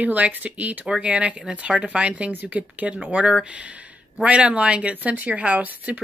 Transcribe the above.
Who likes to eat organic and it's hard to find things, you could get an order right online, get it sent to your house. Super